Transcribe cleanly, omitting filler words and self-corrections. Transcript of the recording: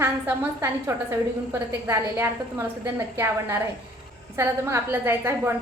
छानसा मस्त आणि छोटासा व्हिडिओ घेऊन परत एकदा आलेले आहे. अर्थात तुम्हाला सुद्धा नक्की आवडणार आहे. चला तर मग आपल्याला जायचं आहे. बॉन्ड.